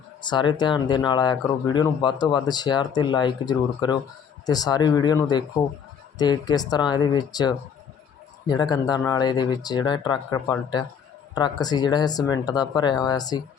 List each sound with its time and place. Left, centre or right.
0.2 s speech: centre